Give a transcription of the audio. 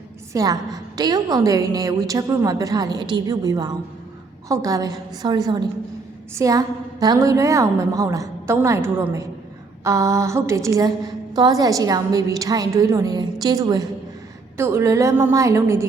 ဆရာတရုတ်ကုန်သည်တွေနဲ့ WeChat group မှာပြောထားလေအတီးပြုတ်ပေးပါအောင်ဟုတ်သားပဲ sorry sorry ဆရာဘဏ်ငွေလွှဲရအောင်မယ်မဟုတ်လား3နိုင်ထိုးတော့မယ်အာဟုတ်တယ်ကြည်စမ်းသွားစရာရှိတာကိုမေ့ပြီးထိုင်အတွေးလွန်နေတယ်ကျေးဇူးပဲသူအလွယ်လွယ်မမကြီးလုံနေသည်။